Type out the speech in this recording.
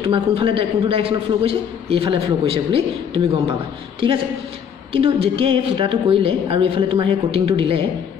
তোমাৰ কোনফালে, কোনটো ডাইৰেকশ্যনত ফ্ল' কৰিছে? এইফালে ফ্ল' কৰিছে বুলি তুমি গম পাবা, ঠিক আছে? কিন্তু যেতিয়া এই ফুটাটো কৰিলে আৰু এইফালে তোমাৰ সেই কোটিংটো দিলে।